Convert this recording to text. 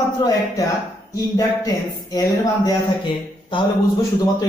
মাত্র একটা ইন্ডাকটেন্স এল এর মান দেয়া থাকে, তাহলে বুঝবো শুধুমাত্র।